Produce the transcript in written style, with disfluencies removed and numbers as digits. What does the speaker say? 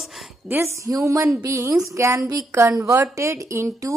These human beings can be converted into